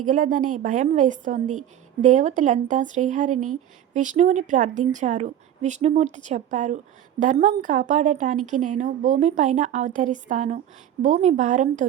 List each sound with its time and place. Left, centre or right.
0.1 s speech: right